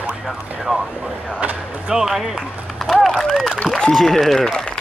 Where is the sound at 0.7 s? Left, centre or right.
Centre.